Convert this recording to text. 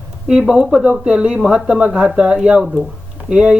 ಈ ಬಹುಪದೋಕ್ತಿಯಲ್ಲಿ ಮಹತ್ತಮ ಘಾತ ಯಾವುದು? ಎ.